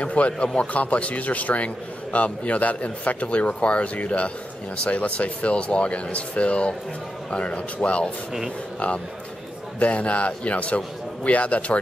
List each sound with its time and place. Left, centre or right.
0.0 s a man's voice: left